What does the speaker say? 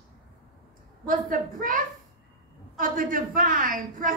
Was the breath of the divine breath.